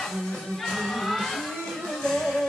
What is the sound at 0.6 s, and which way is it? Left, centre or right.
Music, centre.